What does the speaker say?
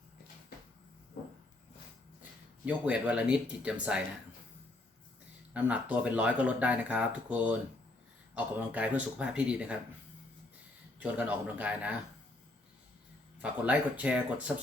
ยกเวทวันละนิดจิตแจ่มใสนะ น้ำหนักตัวเป็นร้อยก็ลดได้นะครับ ทุกคน ออกกำลังกายเพื่อสุขภาพที่ดีนะครับ ชวนกันออกกำลังกายนะ ฝากกดไลค์กดแชร์กด